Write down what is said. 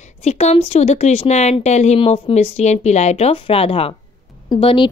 She comes to the Krishna and tell him of mystery and plight of Radha. Bunny.